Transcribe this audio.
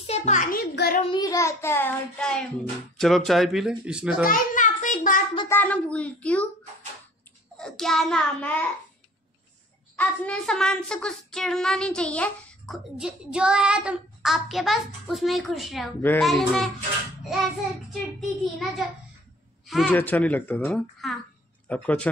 इससे पानी गर्म ही रहता है हर टाइम। चलो अब चाय पी ले। इसने तो गाइस मैं आपको एक बात बताना भूलती हूँ, क्या नाम है, अपने सामान से कुछ चिढ़ना नहीं चाहिए, जो है तुम आपके पास उसमें ही खुश रहो। पहले मैं ऐसे चिढ़ती थी ना जब, मुझे अच्छा नहीं लगता था ना। हाँ। आपको अच्छा।